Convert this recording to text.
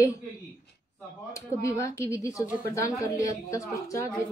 को विवाह की विधि से प्रदान कर लिया। तत्पश्चात।